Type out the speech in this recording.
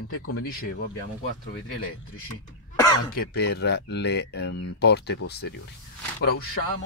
E come dicevo, abbiamo quattro vetri elettrici anche per le porte posteriori. Ora usciamo.